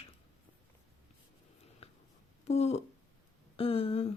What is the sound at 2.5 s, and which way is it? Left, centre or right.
Speech, left.